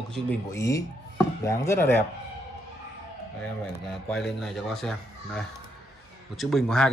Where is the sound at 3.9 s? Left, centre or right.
Centre.